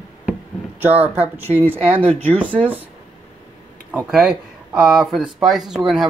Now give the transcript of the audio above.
Jar of pepperoncinis and their juices. Okay, for the spices, we're going to have